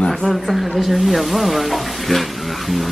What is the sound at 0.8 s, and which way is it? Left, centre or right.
Speech, centre.